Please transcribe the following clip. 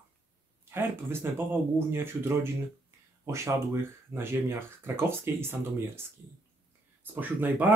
Herb występował głównie wśród rodzin osiadłych na ziemiach krakowskiej i sandomierskiej. Spośród najbardziej